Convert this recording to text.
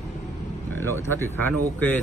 Đấy, nội thất thì khá là ok.